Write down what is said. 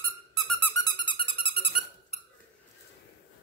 (no speech)